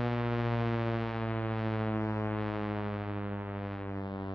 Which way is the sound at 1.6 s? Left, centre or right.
Centre.